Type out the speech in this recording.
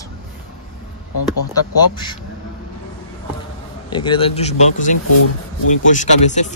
Com porta-copos. E a grelha dos bancos em couro. O encosto de cabeça é